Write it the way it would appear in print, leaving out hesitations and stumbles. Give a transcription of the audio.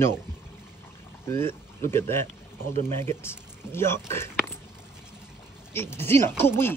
No. Look at that. All the maggots. Yuck. Hey, Xena, go away.